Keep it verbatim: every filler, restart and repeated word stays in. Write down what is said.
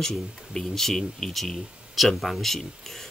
形、菱形以及正方形。